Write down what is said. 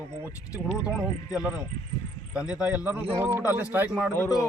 ಚಿಕ್ಕ ಚಿಕ್ಕ ಹುಡುಗರು ತೊಗೊಂಡು ಹೋಗ್ಬಿಟ್ಟು ಎಲ್ಲರೂ, ತಂದೆ ತಾಯಿ ಎಲ್ಲರೂ ಹೋಗ್ಬಿಟ್ಟು ಅಲ್ಲೇ ಸ್ಟ್ರೈಕ್ ಮಾಡಿಬಿಟ್ಟು.